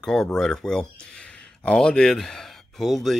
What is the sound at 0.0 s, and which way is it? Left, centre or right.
Speech, centre.